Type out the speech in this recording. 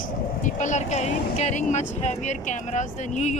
People are carrying much heavier cameras than you.